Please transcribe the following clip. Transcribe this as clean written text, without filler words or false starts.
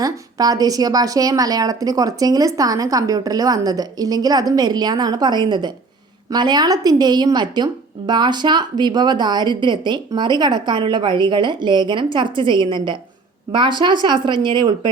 പ്രാദേശിക ഭാഷയായ മലയാളത്തിന് കുറച്ചെങ്കിലും സ്ഥാനം കമ്പ്യൂട്ടറിൽ വന്നത്. ഇല്ലെങ്കിൽ അതും വരില്ല എന്നാണ് പറയുന്നത്. മലയാളത്തിന്റെയും മറ്റും ഭാഷാ വിഭവ ദാരിദ്ര്യത്തെ മറികടക്കാനുള്ള വഴികൾ ലേഖനം ചർച്ച ചെയ്യുന്നുണ്ട്. ഭാഷാശാസ്ത്രജ്ഞരെ.